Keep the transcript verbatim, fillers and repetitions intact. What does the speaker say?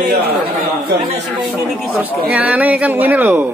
Terus ngene kan ngene lho.